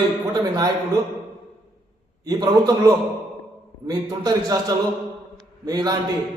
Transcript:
కూటమి నాయకులు, ఈ ప్రభుత్వంలో మీ తుంటరి చేష్టలు, మీ ఇలాంటి.